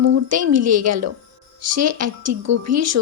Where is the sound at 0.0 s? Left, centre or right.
Right.